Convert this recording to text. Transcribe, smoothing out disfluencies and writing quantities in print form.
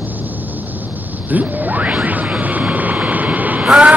嗯。